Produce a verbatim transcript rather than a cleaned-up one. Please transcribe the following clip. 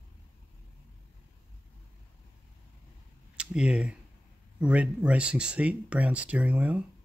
Yeah, red racing seat, brown steering wheel.